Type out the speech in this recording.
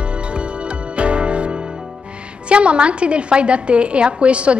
Siamo amanti del fai da te e a questo